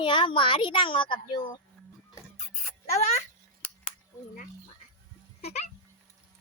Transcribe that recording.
เนี่ยหมาที่นั่งมากับยู แล้วนะ นี่นะหมา